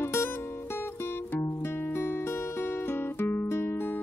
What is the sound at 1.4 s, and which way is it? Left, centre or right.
Music, left.